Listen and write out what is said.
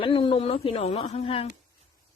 มันนุ่มๆ เนาะพี่น้องเนาะ ห่างๆ